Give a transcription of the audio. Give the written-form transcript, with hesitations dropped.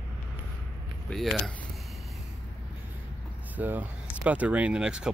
But yeah, so it's about to rain the next couple.